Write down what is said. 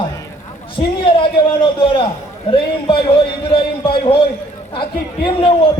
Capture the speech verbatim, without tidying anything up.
Senior આગેવાનો દ્વારા, રહીમભાઈ હોય, ઇબ્રાહીમભાઈ હોય, આખી ટીમને હું.